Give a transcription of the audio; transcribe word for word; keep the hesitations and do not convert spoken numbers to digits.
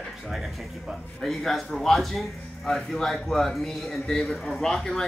So I, I can't keep up. Thank you guys for watching. Uh, if you like what me and David are rocking right